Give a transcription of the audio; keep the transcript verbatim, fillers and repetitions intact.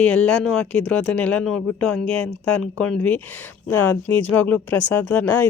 ಎಲ್ಲನೂ ಹಾಕಿದ್ರು. ಅದನ್ನೆಲ್ಲ ನೋಡಿಬಿಟ್ಟು ಹಂಗೆ ಅಂತ ಅಂದ್ಕೊಂಡ್ವಿ. ಅದು ನಿಜವಾಗ್ಲೂ ಪ್ರಸಾದನ.